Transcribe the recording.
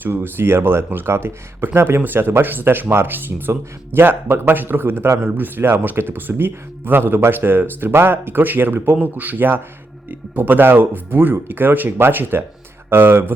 Свій арбалет, можна сказати. Починаю по ньому стріляти. Бачу, що це теж Мардж Сімпсон. Я бачу, трохи неправильно люблю стріляю, можна сказати, по собі. Вона тут, бачите, стрибає, і, коротше, я роблю помилку, що я попадаю в бурю, і, коротше, як бачите,